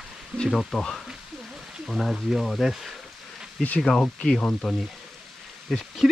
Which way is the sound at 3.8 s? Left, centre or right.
Centre.